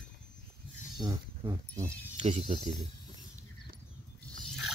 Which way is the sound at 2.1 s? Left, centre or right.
Right.